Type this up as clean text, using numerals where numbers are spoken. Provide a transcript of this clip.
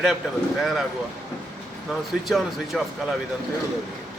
Adaptable, ತಯಾರಾಗುವ. ನಾವು switch on switch off ಕಲಾವಿದ ಅಂತ ಹೇಳುದು ಅವರಿಗೆ.